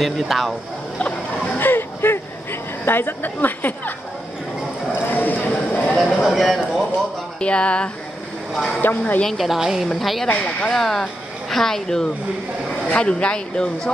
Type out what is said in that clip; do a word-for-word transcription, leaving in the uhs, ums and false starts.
Đi tàu. Đây rất đất mẹ. Thì, à, trong thời gian chờ đợi thì mình thấy ở đây là có hai đường, hai đường ray, đường số.